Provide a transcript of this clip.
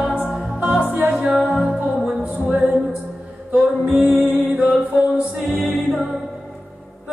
Hacia allá como en sueños, dormida Alfonsina.